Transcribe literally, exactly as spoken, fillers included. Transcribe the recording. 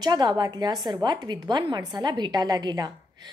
गावातल्या सर्वात विद्वान माणसाला भेटायला गेला.